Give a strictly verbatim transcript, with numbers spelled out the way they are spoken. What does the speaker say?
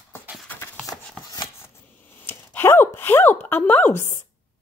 Help, help, a mouse!